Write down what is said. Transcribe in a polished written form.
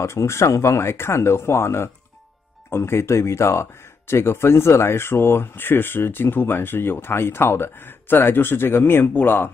从上方来看的话呢，我们可以对比到啊，这个分色来说，确实金图版是有它一套的。再来就是这个面部了。